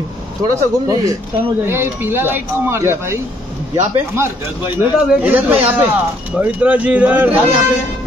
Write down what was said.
थोड़ा सा घूम जाइए। टर्न हो जाएगा। पीला लाइट क्यों मार रहा है भाई? यहाँ पे अमर बेटा वेट। एजाज भाई यहाँ पे। पवित्रा जी इधर। यहाँ पे।